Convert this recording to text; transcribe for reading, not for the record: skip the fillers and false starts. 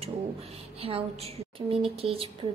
To how to communicate.